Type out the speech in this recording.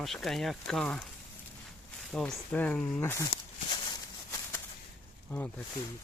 Ножка яка товстенна. О, такий.